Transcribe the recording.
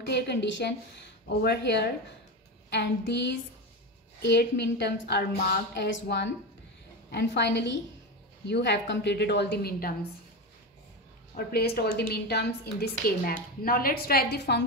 Their condition over here, and these 8 minterms are marked as 1, and finally you have completed all the minterms or placed all the minterms in this K-map. Now let's write the function.